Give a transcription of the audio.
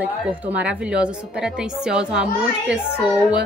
Que cortou maravilhosa, super atenciosa, um amor de pessoa.